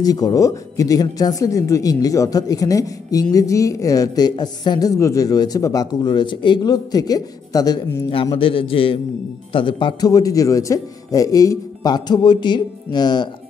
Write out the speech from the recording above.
করো, কিন্তু এখানে translate into English, অর্থাৎ এখানে ইংরেজিতে সেন্টেন্সগুলো যে রয়েছে বা বাক্যগুলো রয়েছে, এগুলো থেকে তাদের আমাদের যে তাদের পাঠ্য বইটি যে রয়েছে, এই পাঠ্য বইটির।